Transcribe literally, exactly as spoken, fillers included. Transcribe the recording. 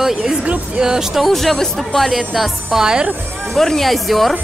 Из групп, что уже выступали, это Спайр, Горний озер.